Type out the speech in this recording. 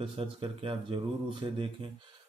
पर सर्च करके आप ज़रूर उसे देखें।